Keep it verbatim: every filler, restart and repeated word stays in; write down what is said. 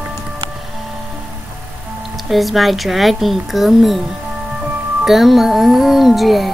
Is my dragon coming? Come on, dragon.